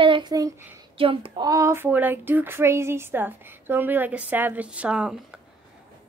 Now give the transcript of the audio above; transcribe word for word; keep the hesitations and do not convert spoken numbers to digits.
Thing, jump off or like do crazy stuff. It's gonna be like a savage song.